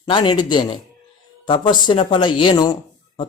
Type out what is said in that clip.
ನಾನು ನೀಡಿದ್ದೇನೆ. ತಪಸ್ಸಿನ ಫಲ ಏನು?